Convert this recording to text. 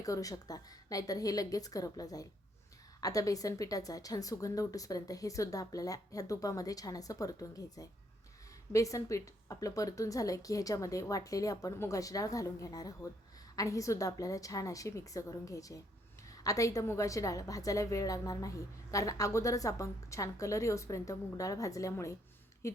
करू शकता, नाहीतर हे लगेच करपलं जाईल. आता बेसन पिठाचा छान सुगंध उठूसपर्यंत हे सुद्धा आपल्याला ह्या तुपामध्ये छान असं परतून घ्यायचं आहे. बेसन पीठ आपलं परतून झालं की ह्याच्यामध्ये वाटलेली आपण मुगाची डाळ घालून घेणार आहोत आणि ही सुद्धा आपल्याला छान अशी मिक्स करून घ्यायची आहे. आता इथं मुगाची डाळ भाजायला वेळ लागणार नाही, कारण अगोदरच आपण छान कलर येऊसपर्यंत मूग डाळ भाजल्यामुळे ही.